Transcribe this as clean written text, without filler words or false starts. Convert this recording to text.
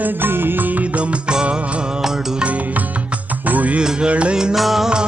கீதம் பாடுவேன். உயிர்களை நான்.